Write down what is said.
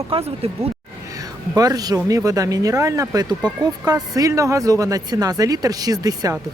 Показувати буду. Боржомі, вода мінеральна, пет-упаковка, сильно газована, ціна за літр 60.